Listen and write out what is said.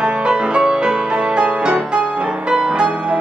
(no speech)